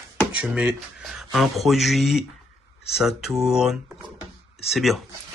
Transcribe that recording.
Tu mets un produit, ça tourne, c'est bien.